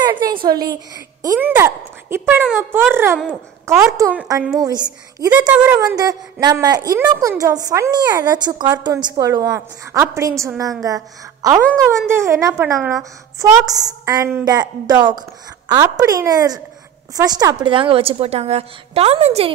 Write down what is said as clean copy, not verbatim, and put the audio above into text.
நேரத்தையும் சொல்லி இந்த இப்போ நம்ம போடுற cartoon and movies இதை தவிர வந்து நம்ம இன்னும் கொஞ்சம் ஃபன்னியாக ஏதாச்சும் கார்ட்டூன்ஸ் போடுவோம் அப்படின்னு சொன்னாங்க. அவங்க வந்து என்ன பண்ணாங்கன்னா Fox and talk அப்படின்னு ஃபஸ்ட்டு அப்படி தாங்க வச்சு போட்டாங்க. Tom and Jerry.